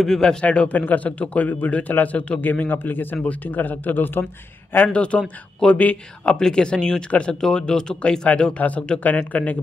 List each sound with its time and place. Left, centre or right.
0.0 s a man's voice: centre; by 4.3 s left
4.7 s a man's voice: left